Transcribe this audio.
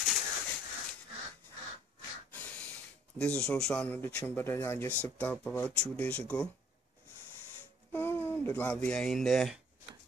This is also another chamber that I just set up about 2 days ago. The larvae are in there.